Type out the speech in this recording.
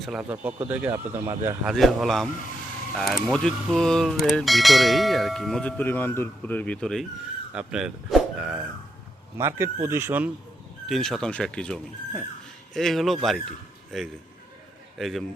হাজার পক্ষ থেকে আপনাদের মাঝে হাজির হলাম মজিদপুরের ভিতরেই আর কি, মজিদপুর ইমানদুরপুরের ভিতরেই আপনার মার্কেট পজিশন 3 শতাংশ একটি জমি। হ্যাঁ, এই হলো বাড়িটি, এই যে।